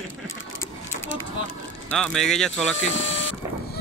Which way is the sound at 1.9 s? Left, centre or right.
Centre.